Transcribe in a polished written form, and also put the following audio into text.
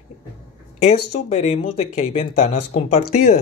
Esto veremos de que hay ventanas compartidas.